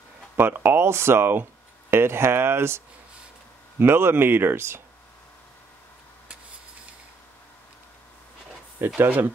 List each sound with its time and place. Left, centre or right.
0.4 s speech: right
3.8 s speech: right
8.8 s speech: right